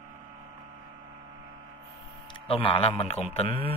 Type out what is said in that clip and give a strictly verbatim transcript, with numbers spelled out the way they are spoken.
Lúc nãy là mình cũng tính.